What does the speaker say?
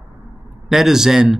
Let us then